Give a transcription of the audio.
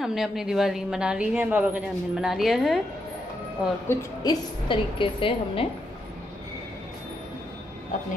हमने अपनी दिवाली मना ली है, बाबा का जन्मदिन मना लिया है और कुछ इस तरीके से हमने अपने।